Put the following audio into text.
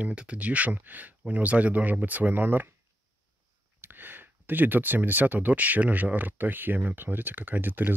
Limited Edition. У него сзади должен быть свой номер. 1970 Dodge Challenger RT Hemi. Посмотрите, какая детализация.